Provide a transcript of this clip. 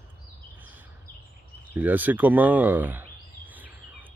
Il est assez commun.